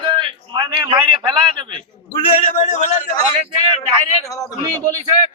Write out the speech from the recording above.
মানে মাইরে ফেলা দেবে। ডাইরেক্ট উনি বলেছে।